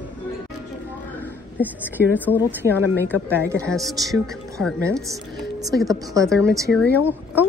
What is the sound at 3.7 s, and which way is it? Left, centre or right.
Speech, centre.